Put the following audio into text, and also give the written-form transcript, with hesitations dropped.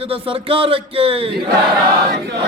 ಸರ್ಕಾರಕ್ಕೆ.